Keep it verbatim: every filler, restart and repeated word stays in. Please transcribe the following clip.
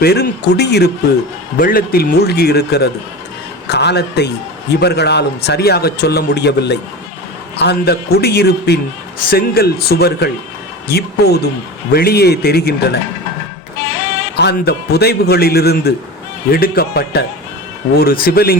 பெரும் குடியிருப்பு வெள்ளத்தில் மூழ்கி இருக்கிறது. காலத்தை இவர்களாலும் சரியாகச் சொல்ல முடியவில்லை. அந்த குடியிருப்பின் செங்கல் சுவர்கள் இப்போதும் வெளியே தெரிகின்றன. அந்த புதைவுகளிலிருந்து எடுக்கப்பட்ட ஒரு சிவலிங்க.